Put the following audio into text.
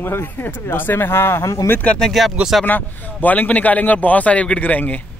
गुस्से में। हाँ, हम उम्मीद करते हैं कि आप गुस्सा अपना बॉलिंग पे निकालेंगे और बहुत सारे विकेट गिराएंगे।